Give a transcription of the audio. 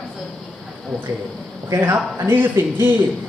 โอเค โอเคนะครับ อันนี้คือสิ่งที่